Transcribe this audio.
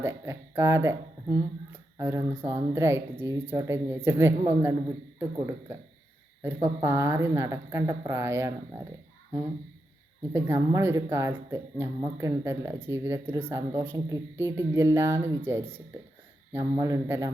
വെക്കാതെ അവരൊന്ന് സ്വതന്ത്രമായിട്ട് ജീവിച്ചോട്ടെ എന്ന് വിചാരിച്ചിട്ട് നമ്മളൊന്നങ്ങട് വിട്ട് കൊടുക്കുക. അവരിപ്പോൾ പാറി നടക്കേണ്ട പ്രായമാണെന്നറിയാം. ഇപ്പം നമ്മളൊരു കാലത്ത് ഞമ്മക്കുണ്ടല്ലോ ജീവിതത്തിൽ സന്തോഷം കിട്ടിയിട്ടില്ലല്ലോ എന്ന് വിചാരിച്ചിട്ട് നമ്മളുണ്ടല്ലോ.